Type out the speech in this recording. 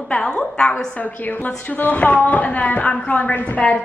Belle. That was so cute. Let's do a little haul and then I'm crawling right into bed.